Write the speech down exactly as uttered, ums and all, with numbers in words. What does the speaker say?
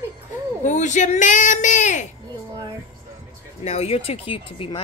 Cool. Who's your mammy? You are. No, you're too cute to be my.